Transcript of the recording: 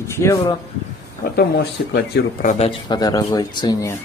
Евро. Потом можете квартиру продать по дорогой цене.